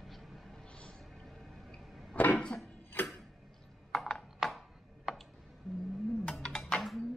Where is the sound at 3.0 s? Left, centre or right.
Left.